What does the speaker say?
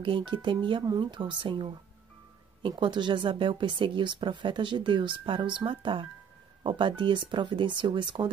Alguém que temia muito ao Senhor. Enquanto Jezabel perseguia os profetas de Deus para os matar, Obadias providenciou o esconderijo.